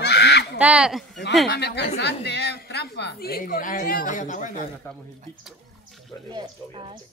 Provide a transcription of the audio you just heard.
Está. No, me alcanzaste, trampa. Sí, estamos invictos.